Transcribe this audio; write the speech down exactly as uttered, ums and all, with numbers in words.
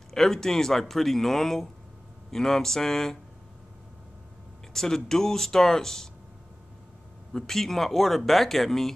Everything's like pretty normal. You know what I'm saying? Until the dude starts repeating my order back at me.